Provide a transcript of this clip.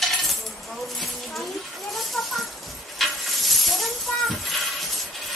Meron pa pa. Meron pa.